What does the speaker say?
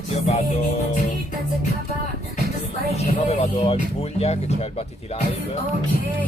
Io vado il 19, vado in Puglia che c'è il Battiti Live.